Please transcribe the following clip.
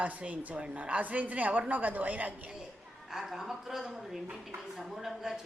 ఆశ్రయించబడినారు. ఆశ్రయించిన ఎవరినో కాదు, వైరాగ్యాన్ని. ఆ కామక్రోధములు రెండింటినీ సమూలంగా.